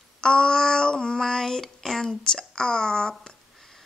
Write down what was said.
I might end up.